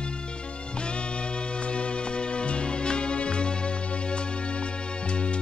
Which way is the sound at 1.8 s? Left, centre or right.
Left.